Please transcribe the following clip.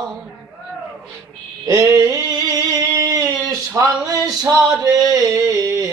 এই সংসারে।